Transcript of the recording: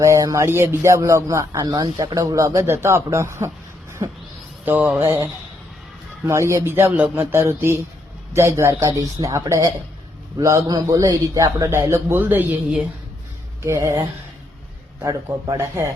હવે મળીએ બીજા બ્લોગમાં. આ નોન ચકડો બ્લોગ જ હતો આપણો. તો હવે મળીએ બીજા બ્લોગમાં. તારુથી જય દ્વારકાધીશ. ને આપણે બ્લોગમાં બોલે એ રીતે આપણો ડાયલોગ બોલ દઈએ છીએ કે તડકો પડે હે.